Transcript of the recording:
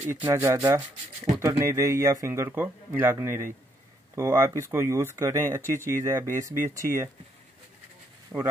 इतना ज़्यादा उतर नहीं रही या फिंगर को लग नहीं रही। तो आप इसको यूज़ करें, अच्छी चीज़ है, बेस भी अच्छी है। और।